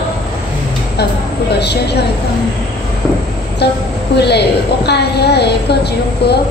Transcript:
Kuv kom siab zog koj. Txhob pw lem ua qaj thiab koj tsis zoo pw.